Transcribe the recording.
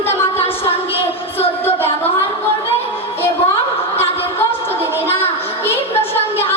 মাতার সঙ্গে সদ্য ব্যবহার করবে এবং তাদের কষ্ট দেবে না। এই প্রসঙ্গে।